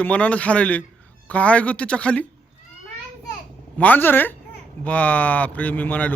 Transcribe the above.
मनानच हलायले. काय ग त्याच्या खाली? मांजर आहे. बापरे, मी म्हणालो.